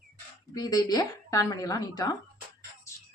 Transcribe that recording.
இப்படி இதை இப்படியே டர்ன் பண்ணிடலாம் நீட்டாக.